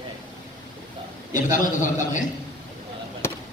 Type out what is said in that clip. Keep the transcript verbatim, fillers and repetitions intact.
Yang pertama atau soalan pertama eh?